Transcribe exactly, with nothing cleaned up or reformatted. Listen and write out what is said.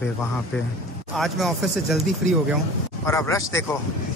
वहाँ पे। आज मैं ऑफिस से जल्दी फ्री हो गया हूँ और अब रश देखो।